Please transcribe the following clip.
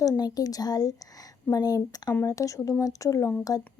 নাকি ঝাল, মানে আমরা তো শুধুমাত্র লঙ্কা।